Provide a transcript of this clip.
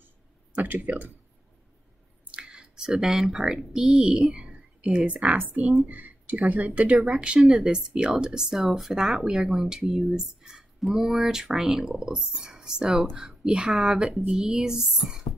Electric field. So then part B is asking to calculate the direction of this field. So for that, we are going to use more triangles. So we have these.